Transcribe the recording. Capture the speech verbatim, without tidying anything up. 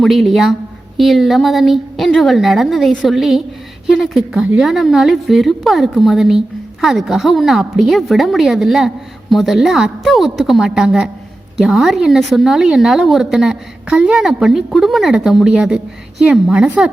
முடியலையா? இல்லை மதனி என்றவள் நடந்ததை சொல்லி, எனக்கு கல்யாணம்னாலே வெறுப்பா இருக்கு மதனி. அதுக்காக உன்னை அப்படியே விட முடியாதுல்ல. முதல்ல அத்தை ஒத்துக்க மாட்டாங்க. யார் என்ன சொன்னாலும் என்னால் ஒருத்தனை கல்யாணம் பண்ணி குடும்பம் நடத்த முடியாது. என் மனசாட்சி.